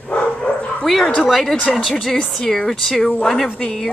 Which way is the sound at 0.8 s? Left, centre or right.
Centre.